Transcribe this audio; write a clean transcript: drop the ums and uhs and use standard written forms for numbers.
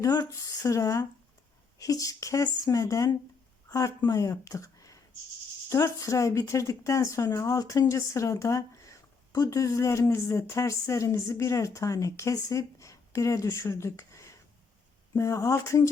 4 sıra hiç kesmeden artma yaptık. 4 sırayı bitirdikten sonra 6. sırada bu düzlerimizle terslerimizi birer tane kesip 1'e düşürdük. 6.